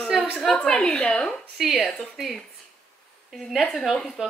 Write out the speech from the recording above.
Zo schattig. Kom maar, Lilo. Zie je het of niet? Is het net een hoofdjes.